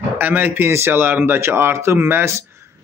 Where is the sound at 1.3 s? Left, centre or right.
Right.